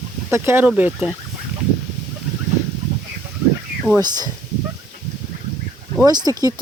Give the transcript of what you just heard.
Таке робити. Ось. Ось такі.